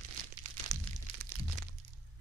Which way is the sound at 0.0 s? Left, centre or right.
Right.